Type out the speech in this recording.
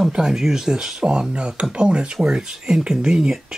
Sometimes use this on components where it's inconvenient.